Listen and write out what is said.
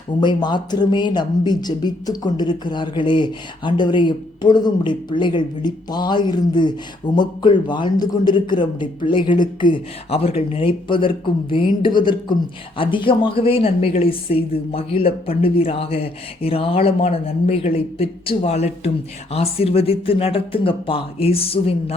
உம்மை மாத்திரமே நம்பி ஜெபித்து கொண்டிருக்கிறார்களே. ஆண்டவரே, எப்பொழுதும் உம்முடைய பிள்ளைகள் விழிப்பாயிருந்து உமக்குள் வாழ்ந்து கொண்டிருக்கிற உம்முடைய பிள்ளைகளுக்கு அவர்கள் நினைப்பதற்கும் வேண்டுவதற்கும் அதிகமாகவே நன்மைகளை செய்து மகிழ பண்ணுவீராக. ஏராளமான நன்மைகளை பெற்று வாழட்டும். ஆசீர்வதித்து நடத்துங்கப்பா. இயேசுவின்.